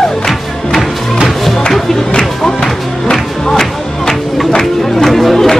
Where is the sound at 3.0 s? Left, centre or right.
Centre.